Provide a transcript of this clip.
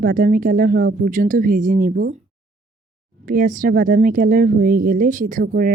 বাদামি কালার হওয়া পর্যন্ত ভেজে নিব। পেঁয়াজটা বাদামি কালার হয়ে গেলে সিদ্ধ করে